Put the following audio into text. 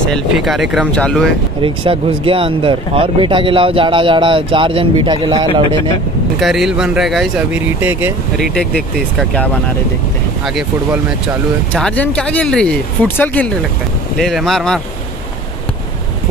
Selfie कार्यक्रम चालू है। रिक्शा घुस गया अंदर और बैठा के लाओ, जाड़ा जाड़ा चार जन बैठा के लाया लौड़े ने। इनका रील बन रहा है गाइस, अभी रीटेक है, रीटेक देखते हैं इसका क्या बना रहे देखते हैं। आगे फुटबॉल मैच चालू है। चार जन क्या खेल रही है, फुटसल खेल रहे लगता है। ले ले मार मार।